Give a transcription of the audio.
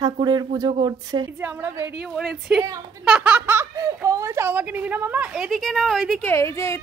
ঠাকুরের পুজো করছে। এই যে আমরা বেরিয়ে পড়েছি। ও বলছে আমাকে নিবি না মামা, এদিকে না ওইদিকে। এই যে।